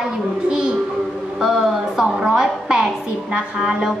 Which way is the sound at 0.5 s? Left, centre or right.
Centre.